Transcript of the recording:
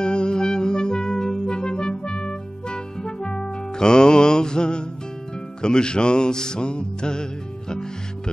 Comme en vain, comme Jean sans terre.